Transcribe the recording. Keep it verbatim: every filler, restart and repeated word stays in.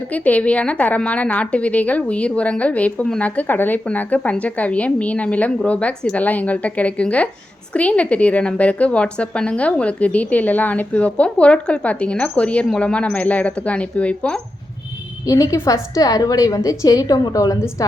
தேவையான தரமான நாட்டு விதைகள், உயிர் உரங்கள், வேப்ப புண்ணாக்கு, கடலை புண்ணாக்கு, பஞ்சகவ்யம், மீன் அமிலம், க்ரோபேக்ஸ் இதெல்லாம் எங்கள்கிட்ட கிடைக்குங்க. ஸ்க்ரீனில் தெரிகிற நம்பருக்கு வாட்ஸ்அப் பண்ணுங்கள். உங்களுக்கு டீட்டெயில் எல்லாம் அனுப்பி வைப்போம். பொருட்கள் பார்த்தீங்கன்னா கொரியர் மூலமாக நம்ம எல்லா இடத்துக்கும் அனுப்பி வைப்போம். இன்றைக்கி ஃபஸ்ட்டு அறுவடை வந்து செரி டொமேட்டோலேருந்து ஸ்டார்ட்.